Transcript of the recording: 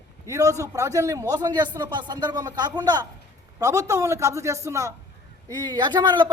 ఈరోజు ప్రజల్ని మోసం చేస్తున్న సందర్భం కాకుండా ప్రభుత్వం కబ్జా చేస్తున్న ఈ యజమానులపై.